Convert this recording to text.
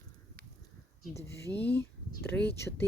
2, 3, 4.